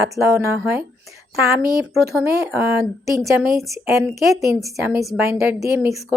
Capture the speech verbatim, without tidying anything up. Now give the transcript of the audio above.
পাতলাও না হয়। তা আমি প্রথমে তিন চামচ এনকে তিন চামচ বাইন্ডার দিয়ে মিক্স।